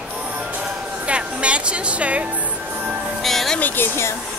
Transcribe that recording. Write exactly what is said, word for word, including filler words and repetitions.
Got matching shirts. And let me get him.